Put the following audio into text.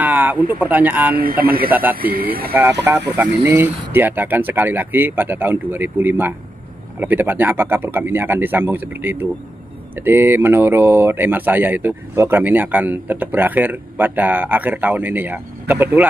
Nah, untuk pertanyaan teman kita tadi, apakah program ini diadakan sekali lagi pada tahun 2005? Lebih tepatnya apakah program ini akan disambung seperti itu? Jadi menurut hemat saya itu program ini akan tetap berakhir pada akhir tahun ini ya. Kebetulan.